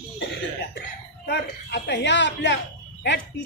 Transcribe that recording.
तर आता ह्या आपल्या ह्या.